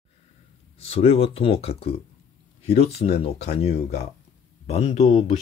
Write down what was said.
それはともかく、広常の加入が坂東武